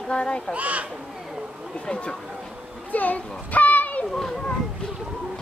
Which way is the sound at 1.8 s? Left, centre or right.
Left.